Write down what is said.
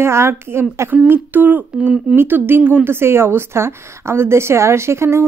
আর এখন মৃত্যুর দিন গুনতেছে এই অবস্থা আমাদের দেশে। আর সেখানে।